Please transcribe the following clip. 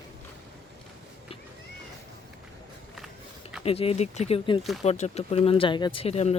এই যে এদিক থেকেও কিন্তু পর্যাপ্ত পরিমাণ জায়গা ছেড়ে আমরা।